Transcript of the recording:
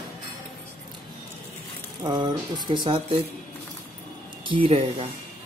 और उसके साथ एक की रहेगा।